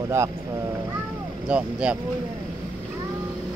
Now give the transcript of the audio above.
Đạc dọn dẹp.